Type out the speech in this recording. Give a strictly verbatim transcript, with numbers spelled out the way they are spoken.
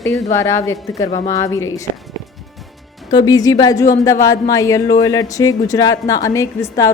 પટેલ દ્વારા વ્યક્ત કરવામાં આવી રહી છે. તો બીજી બાજુ અમદાવાદમાં યલો એલર્ટ છે. ગુજરાતના અનેક વિસ્તારો.